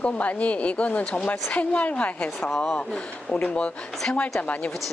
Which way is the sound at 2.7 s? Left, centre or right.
Centre.